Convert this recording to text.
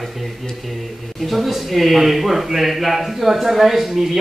Entonces, bueno, el título de la charla es Mi.